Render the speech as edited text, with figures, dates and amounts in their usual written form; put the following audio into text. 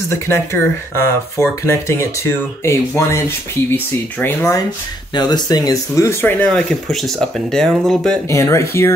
This is the connector for connecting it to a 1-inch PVC drain line. Now this thing is loose right now. I can push this up and down a little bit. And right here